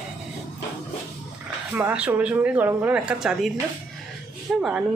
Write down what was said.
মা সঙ্গে সঙ্গে গরম গরম এক কাপ চা দিয়ে দিল। মানুষ।